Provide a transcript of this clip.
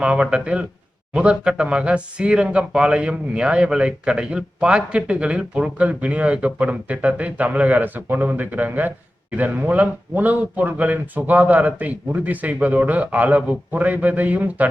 மாவட்டத்தில் முதற்கட்டமாக ஸ்ரீரங்கம்பாளையம் நியாய விலைக் கடையில் பாக்கெட்டுகளில் பொருட்கள் விநியோகிக்கப்படும் திட்டத்தை தமிழக அரசு கொண்டு வந்திருக்கிறாங்க. இதன் மூலம் உணவுப் பொருட்களின் சுகாதாரத்தை உறுதி செய்வதோடு அளவு குறைவதையும்